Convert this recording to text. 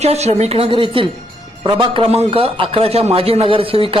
श्रमिकनगर येथील प्रभाग क्रमांक 11च्या माजी नगरसेविका.